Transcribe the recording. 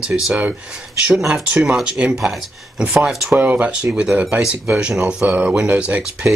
So shouldn't have too much impact. And 512 actually with a basic version of Windows XP.